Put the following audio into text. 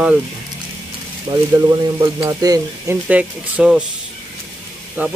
Valve. Bali dalawa na yung valve natin. Intake, exhaust. Tapos